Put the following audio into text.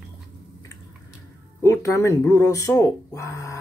Ultraman Blue Rosso. Wah,